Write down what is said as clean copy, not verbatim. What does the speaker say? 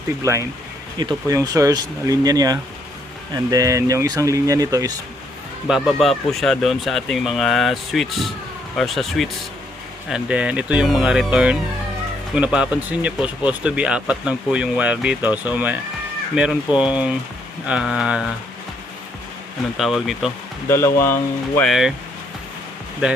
Line. Ito po yung source na linya niya. And then yung isang linya nito is bababa po siya doon sa ating mga switch or sa switch. And then ito yung mga return. Kung napapansin niyo po, supposed to be apat lang po yung wire dito. So meron pong anong tawag nito? Dalawang wire. Dahil